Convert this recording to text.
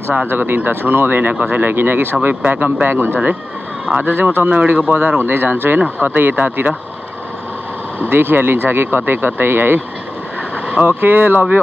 आजको दिन त छुनु हुँदैन कसैलाई, किनकि सबै प्याकम प्याक हुन्छ है। आज चाहिँ म चन्द्रगढीको बजार हुँदै जान्छु होइन, कतै यतातिर देखिहालिन्छ कि कतै कतै है। Okay, love you.